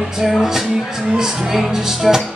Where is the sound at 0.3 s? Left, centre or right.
Centre.